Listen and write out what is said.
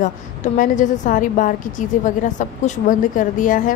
तो मैंने जैसे सारी बाहर की चीज़ें वगैरह सब कुछ बंद कर दिया है।